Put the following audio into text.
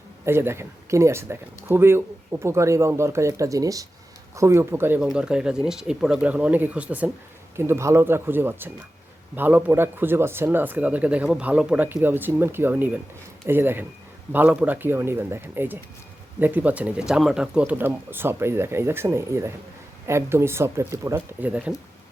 এই যে দেখেন কিনে আসে, দেখেন খুবই উপকারী এবং দরকারি একটা জিনিস, খুবই উপকারী এবং দরকারি একটা জিনিস। এই প্রোডাক্টগুলো এখন অনেকেই খুঁজতেছেন, কিন্তু ভালোটা খুঁজে পাচ্ছেন না, ভালো প্রোডাক্ট খুঁজে পাচ্ছেন না। আজকে তাদেরকে দেখাবো ভালো প্রোডাক্ট কীভাবে চিনবেন, কীভাবে নেবেন। এই যে দেখেন ভালো প্রোডাক্ট কীভাবে নেবেন, দেখেন এই যে দেখতে পাচ্ছেন, এই যে চামড়াটা কতটা সফট, এই যে দেখেন, এই দেখছেন, এই যে দেখেন একদমই সফট একটি প্রোডাক্ট। এই যে দেখেন।